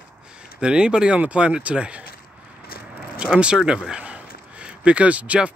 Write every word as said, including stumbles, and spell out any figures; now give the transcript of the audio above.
than anybody on the planet today. I'm certain of it. Because Jeff